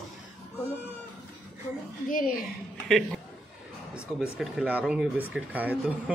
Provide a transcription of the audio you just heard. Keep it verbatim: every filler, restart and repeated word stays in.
खोलो खोलो, ये रे। इसको बिस्किट खिला रहा हूँ, ये बिस्किट खाए तो।